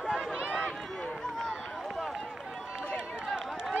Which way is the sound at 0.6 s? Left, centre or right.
Centre.